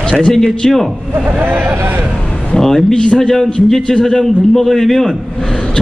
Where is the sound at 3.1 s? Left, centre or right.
Centre.